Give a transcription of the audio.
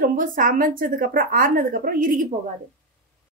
ரொம்ப சமைச்சதுக்கப்புறம் ஆறுனதுக்கப்புறம் இறுகி போகாது.